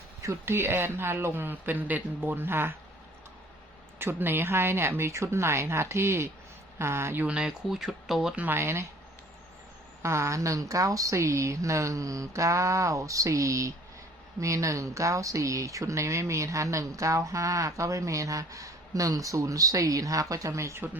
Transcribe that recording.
ชุดที่แอนนะคะลงเป็นเด่นบนค่ะ ชุดนี้ให้เนี่ยมีชุดไหนนะคะที่ อยู่ในคู่ชุดโต๊ดไหมเนี่ย194 194มี194ชุดนี้ไม่มีนะคะ195ก็ไม่มีนะคะ104นะคะก็จะมีชุด